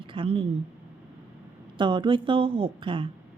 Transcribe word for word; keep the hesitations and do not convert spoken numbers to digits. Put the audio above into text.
อีกครั้งหนึ่ง ต่อด้วยโซ่หกค่ะ